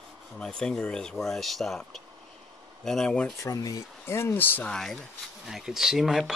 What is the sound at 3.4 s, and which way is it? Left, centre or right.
Speech, left.